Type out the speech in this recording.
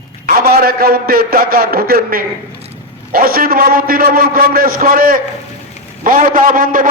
আমার অ্যাকাউন্টে টাকা ঢুকেননি। অসিত বাবু তৃণমূল কংগ্রেস করে, মমতা বন্দ্যোপাধ্যায়।